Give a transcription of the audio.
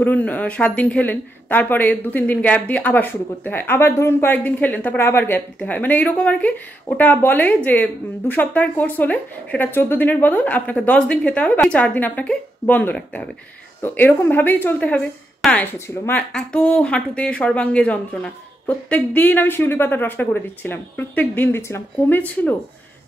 ধরুন 7 দিন খেলেন, তারপরে 2-3 দিন গ্যাপ দিয়ে আবার শুরু করতে হয়, আবার ধরুন কয়েকদিন খেলেন, তারপর আবার গ্যাপ দিতে হয়, মানে এইরকম আর কি। ওটা বলে যে 2 সপ্তাহের কোর্স হলে সেটা 14 দিনের বদল আপনাকে 10 দিন খেতে হবে বা 4 দিন আপনাকে বন্ধ রাখতে হবে। তো এরকমভাবেই চলতে হবে। মা এসেছিলো, মা এত হাঁটুতে সর্বাঙ্গে যন্ত্রণা, প্রত্যেক দিন আমি শিউলি পাতার রসটা করে দিচ্ছিলাম, প্রত্যেক দিন দিচ্ছিলাম, কমেছিল।